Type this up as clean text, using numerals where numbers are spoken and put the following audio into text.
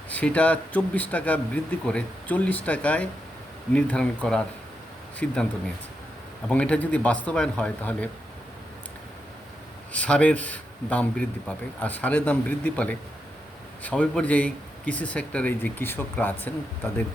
সেটা 24 টাকা বৃদ্ধি করে 40 টাকায় নির্ধারণ করার সিদ্ধান্ত নিয়েছে। এবং এটা যদি বাস্তবায়ন হয় তাহলে সারের দাম বৃদ্ধি পাবে, আর সারের দাম বৃদ্ধি পেলে স্বাভাবিক পর্যায়ে কৃষি সেক্টরে যে কৃষকরা আছেন তাদের।